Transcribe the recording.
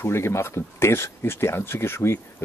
Schule gemacht und das ist die einzige Schule.